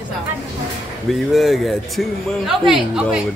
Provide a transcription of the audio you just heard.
We got too much food over.